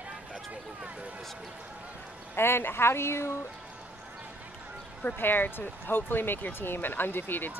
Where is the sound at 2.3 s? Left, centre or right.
Left.